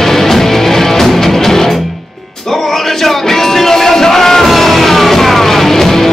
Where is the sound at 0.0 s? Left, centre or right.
Centre.